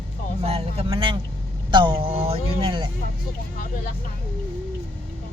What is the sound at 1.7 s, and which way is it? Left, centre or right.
Vehicle, centre.